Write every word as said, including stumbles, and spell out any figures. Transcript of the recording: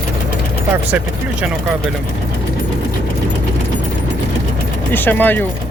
Так, все підключено кабелем. І ще маю.